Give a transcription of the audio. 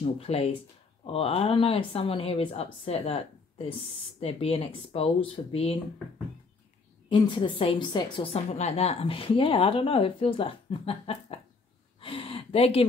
Place. Or I don't know if someone here is upset that they're being exposed for being into the same sex or something like that. I mean, yeah, I don't know. It feels like they're giving.